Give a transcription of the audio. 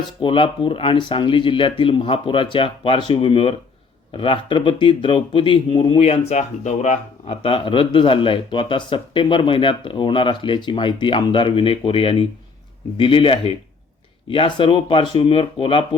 कोल्हापूर आणि सांगली जिल्ह्यातील महापुराच्या पार्श्वभूमीवर राष्ट्रपती द्रौपदी मुर्मू यांचा दौरा आता रद्द झालेला आहे. तो आता सप्टेंबर महिन्यात होणार असल्याची माहिती आमदार विनय कोरे यांनी दिलेली आहे. या सर्व पार्श्वभूमीवर कोल्हापूर.